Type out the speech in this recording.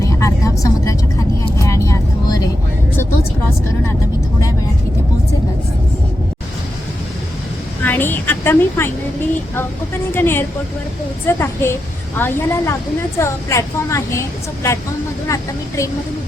अर्धा समुद्राच्या खाली आहे आणि अर्धा वर आहे. सो तोच क्रॉस करून आता मी थोड्या वेळात तिथे पोहोचेलच. आणि आता मी फायनली कोपनहेगन एअरपोर्टवर पोहोचत आहे. याला लागूनच प्लॅटफॉर्म आहे. सो प्लॅटफॉर्ममधून आता मी ट्रेनमधून.